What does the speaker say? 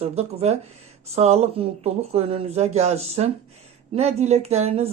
Ve sağlık, mutluluk önünüze gelsin. Ne dilekleriniz